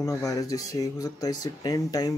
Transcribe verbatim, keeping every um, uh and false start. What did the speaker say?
Corona virus जिससे हो सकता है इससे टेन टाइम।